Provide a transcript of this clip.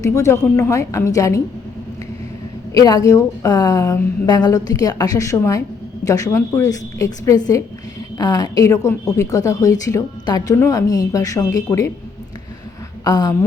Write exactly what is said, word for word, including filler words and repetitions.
অতীব জঘন্য হয়, আমি জানি। এর আগেও ব্যাঙ্গালোর থেকে আসার সময় যশবন্তপুর এক্সপ্রেসে এইরকম অভিজ্ঞতা হয়েছিল, তার জন্য আমি এইবার সঙ্গে করে।